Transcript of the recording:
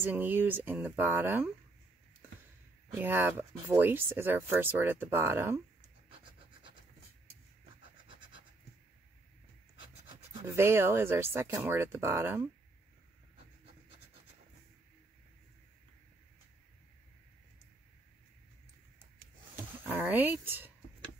And U's in the bottom. We have voice is our first word at the bottom. Veil is our second word at the bottom. All right.